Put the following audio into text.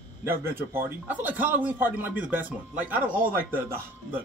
Never been to a party. I feel like Halloween party might be the best one. Like, out of all like the